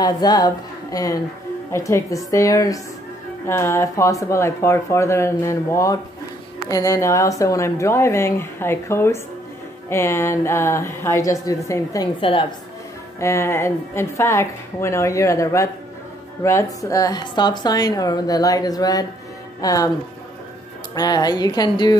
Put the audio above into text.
Adds up, and I take the stairs. If possible, I park farther and then walk. And then I also, when I'm driving, I coast, and I just do the same thing, sit-ups. And in fact, when you're at the red stop sign or when the light is red, you can do